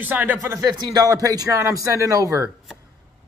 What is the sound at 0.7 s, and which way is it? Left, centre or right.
Speech, right.